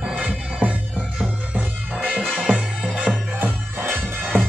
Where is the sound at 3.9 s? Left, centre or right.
Right.